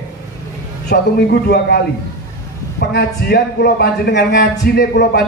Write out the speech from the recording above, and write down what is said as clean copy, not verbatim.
Suatu minggu dua kali. Pengajian kula panjenengan, ngajine kula.